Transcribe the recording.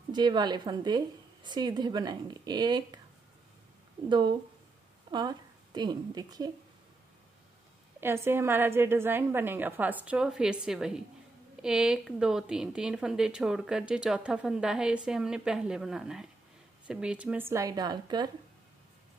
ये वाले फंदे सीधे बनाएंगे, 1 2 और 3। देखिए ऐसे हमारा ये डिज़ाइन बनेगा। फर्स्ट रो फिर से वही 1 2 3, 3 फंदे छोड़कर जो चौथा फंदा है इसे हमने पहले बनाना है। इसे बीच में सिलाई डालकर।